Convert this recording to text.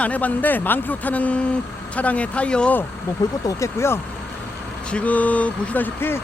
안 해봤는데 10,000km 타는 차량의 타이어 뭐 볼 것도 없겠고요. 지금 보시다시피.